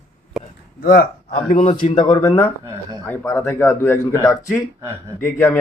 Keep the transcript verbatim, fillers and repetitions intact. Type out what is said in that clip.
দাদা, আপনি কোনো চিন্তা করবেন না। হ্যাঁ হ্যাঁ। আমি পাড়া থেকে আর দু একজনকে ডাকছি, হ্যাঁ হ্যাঁ। ডেকে আমি।